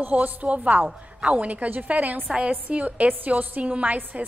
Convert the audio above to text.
Rosto oval. A única diferença é esse ossinho mais